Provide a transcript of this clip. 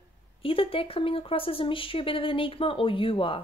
Either they're coming across as a mystery, a bit of an enigma, or you are.